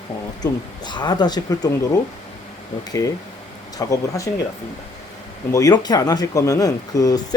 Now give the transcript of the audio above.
좀 과하다 싶을 정도로 이렇게 작업을 하시는 게 낫습니다. 뭐 이렇게 안 하실 거면은 그